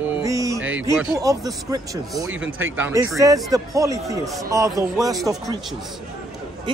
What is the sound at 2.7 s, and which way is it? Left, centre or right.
A man's voice, centre.